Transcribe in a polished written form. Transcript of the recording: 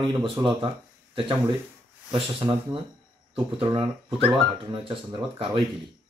बसवला होता, त्याच्यामुळे प्रशासनानं तो पुतळा हटवण्याच्या संदर्भात कारवाई केली.